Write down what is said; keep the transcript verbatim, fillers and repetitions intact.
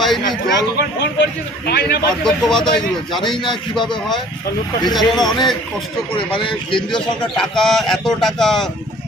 পায়নি, জল, বার্ধক্য ভাতা, এগুলো জানেই না কিভাবে হয়। বেচারারা অনেক কষ্ট করে, মানে কেন্দ্রীয় সরকার টাকা, এত টাকা।